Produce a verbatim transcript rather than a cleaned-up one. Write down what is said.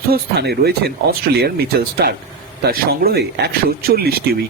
স্থানে রয়েছেন অস্ট্রেলিয়ার মিচেল স্টার্ক, তার সংগ্রহে একশো চল্লিশটি উইকেট।